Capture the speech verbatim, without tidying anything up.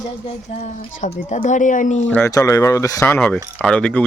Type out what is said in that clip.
যা যা যা সবেতা ধরে অনি। হ্যাঁ, চলো এবার ওদের স্নান হবে, আর ওদিকে।